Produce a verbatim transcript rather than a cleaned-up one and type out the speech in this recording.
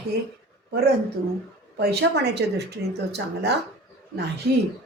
आहे, परंतु पैशापाण्याच्या दृष्टीने तो चांगला नाही.